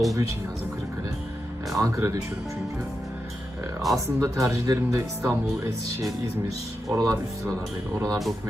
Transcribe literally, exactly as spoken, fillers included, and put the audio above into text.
Olduğu için yazdım Kırıkkale. Ee, Ankara'da yaşıyorum çünkü. Ee, Aslında tercihlerimde İstanbul, Eskişehir, İzmir, oralar üst sıralardaydı. Oralarda okumayı